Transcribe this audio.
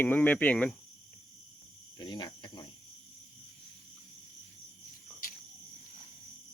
งมึงแม่เป้งมัน ตัวนี้หนักสักหน่อย